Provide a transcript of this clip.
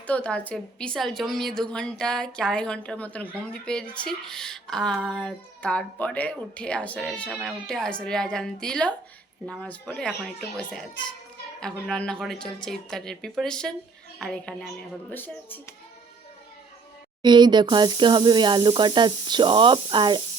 তো আজকে বিশাল জমিয়ে 2 ঘন্টা কি 2.5 ঘন্টার মতন ঘুম পেয়েছি। আর তারপরে উঠে আসরের সময় উঠে আসরের আজান দিল, নামাজ পড়ে এখন একটু বসে আছি। এখন রান্নাঘরে চলছে ইফতারের প্রিপারেশন, আর এখানে আমি এখন বসে আছি। এই দেখো, আজকে হবে ওই আলু কাটা চপ আর।